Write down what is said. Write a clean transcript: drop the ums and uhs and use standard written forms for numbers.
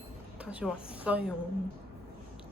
다시 왔어요.